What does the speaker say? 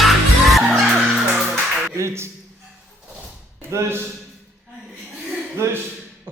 İç. Dış. Dış.